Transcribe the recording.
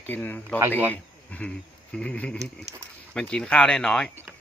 กินโรตี มันกินข้าวได้น้อย